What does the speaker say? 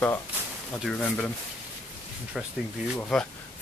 But I do remember them. Interesting view of a